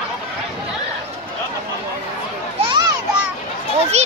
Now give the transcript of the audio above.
وفي.